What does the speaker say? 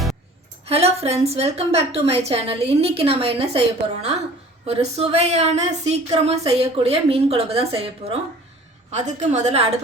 Hello friends, welcome back to my channel. இன்றைக்கி நம்ம என்ன செய்ய போகிறோம்னா, ஒரு சுவையான சீக்கிரமாக செய்யக்கூடிய மீன் குழம்பு தான் செய்ய போகிறோம். அதுக்கு முதல்ல அடுப்பு